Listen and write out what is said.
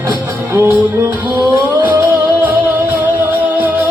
বলবো।